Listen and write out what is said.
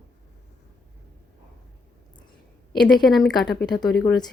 এ দেখেন আমি কাটা পিঠা তৈরি করেছি।